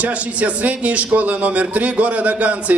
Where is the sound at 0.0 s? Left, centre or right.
Right.